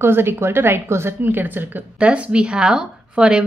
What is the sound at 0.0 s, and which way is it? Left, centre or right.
Speech, right.